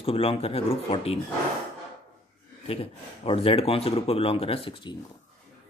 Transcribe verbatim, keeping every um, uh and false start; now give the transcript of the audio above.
को बिलोंग कर रहा है? ग्रुप फोर्टीन को, ठीक है। और जेड कौन से ग्रुप को बिलोंग कर रहा है? सिक्सटीन को।